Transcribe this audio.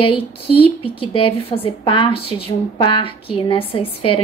A equipe que deve fazer parte de um parque nessa esfera